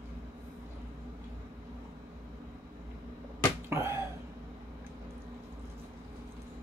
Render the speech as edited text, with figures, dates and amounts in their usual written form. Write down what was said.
(no speech)